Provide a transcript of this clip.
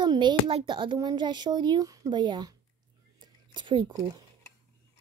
Made like the other ones I showed you, but yeah, it's pretty cool.